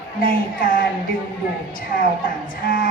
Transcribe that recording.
ในการดึงดูดชาวต่างชา